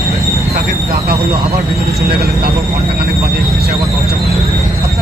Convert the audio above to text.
তাকে ডাকা হলো, আবার ভেতরে চলে গেলেন, তারপর ঘন্টাখানেক বাদে এসে আবার দরজা খুললেন। আপনার।